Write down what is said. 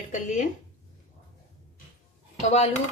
कर लिए। अब आलू।